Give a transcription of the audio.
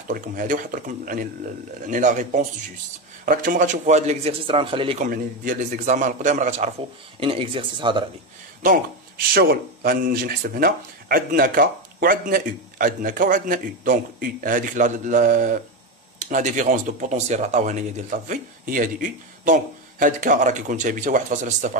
لكم هذه وحطوا لكم يعني la réponse juste. راك نتوما غتشوفوا هاد l'exercice، راه نخلي لكم يعني ديال les examens القدام، راه غتعرفوا ان exercice هضر عليه. Donc الشغل غنجي نحسب هنا، عندنا K وعندنا U، عندنا K وعندنا U. Donc U هذيك la différence de potentiel عطاوها هنايا delta V هي هذه U. Donc هاد K راه كيكون ثابتة 1.6.